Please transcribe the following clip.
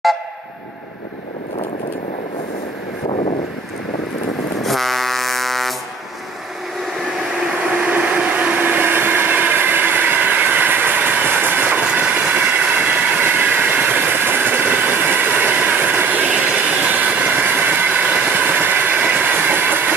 (no speech)